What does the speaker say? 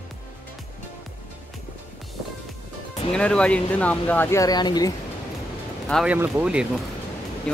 ഇങ്ങനെ ഒരു വഴിയുണ്ട് നമുക്ക് ആദ്യം അറിയുകയാണെങ്കിൽ ആ വഴി നമ്മൾ പോവില്ലായിരുന്നു. ഈ